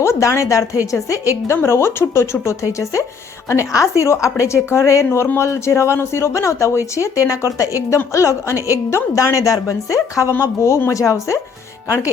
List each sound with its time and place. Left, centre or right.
0.0 s a woman's voice: left